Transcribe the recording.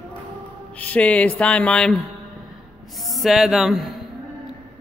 6, ajmo, ajmo. 7.